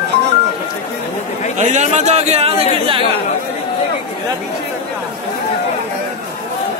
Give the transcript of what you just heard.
इधर मत जाओ, गिर जाएगा।